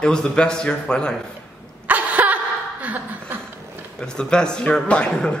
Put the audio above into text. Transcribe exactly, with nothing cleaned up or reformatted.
It was the best year of my life. It was the best year of my life.